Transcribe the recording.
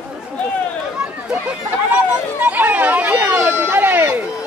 Allez, Amandine, allez!